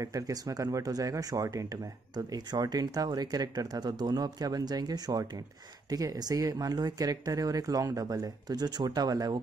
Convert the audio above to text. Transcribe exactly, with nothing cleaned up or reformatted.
Character किस में convert हो जाएगा, शॉर्ट इंट में। तो एक शॉर्ट इंट था और एक कैरेक्टर था, तो दोनों अब क्या बन जाएंगे, शॉर्ट इंट, ठीक है। ऐसे ही मान लो एक कैरेक्टर है और एक लॉन्ग डबल है, तो जो छोटा वाला है वो।